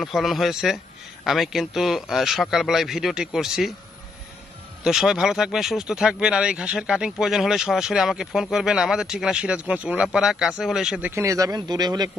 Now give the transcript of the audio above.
ফলন হয়েছে। আমি কিন্তু সকালবেলায় ভিডিওটি করছি। তো সবাই ভালো থাকবেন, সুস্থ থাকবেন। আর এই ঘাসের কাটিং প্রয়োজন হলে সরাসরি আমাকে ফোন করবেন। আমাদের ঠিকানা সিরাজগঞ্জ উল্লাপাড়া। কাছে হলে এসে দেখে নিয়ে যাবেন, দূরে হলে।